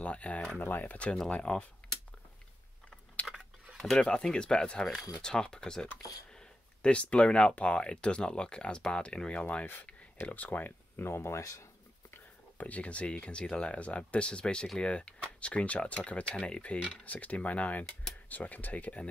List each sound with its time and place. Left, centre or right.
0.0 s speech: left
0.6 s speech: left
1.3 s speech: left
3.2 s a sound: left
4.0 s speech: centre; by 11.1 s left
11.1 s speech: left
12.5 s speech: left